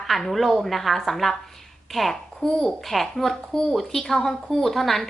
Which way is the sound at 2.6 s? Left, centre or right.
Centre.